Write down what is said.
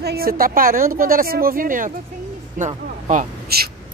Você tá parando quando ela se movimenta. Não, ó.